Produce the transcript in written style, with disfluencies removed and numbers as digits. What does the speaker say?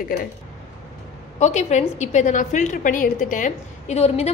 எடுத்துக்கிறேன். Okay friends, இப்போ இதை நான் ஃபில்டர் பண்ணி எடுத்துட்டேன். இது ஒரு மிதமான